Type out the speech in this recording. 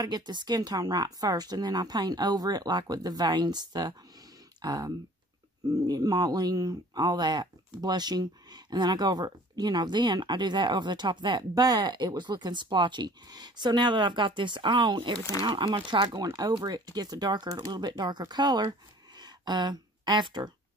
To get the skin tone right first, and then I paint over it, like with the veins, the mottling, all that, blushing, and then I go over, you know, then I do that over the top of that, but it was looking splotchy. So now that I've got this on, everything on, I'm going to try going over it to get the darker, a little bit darker color after.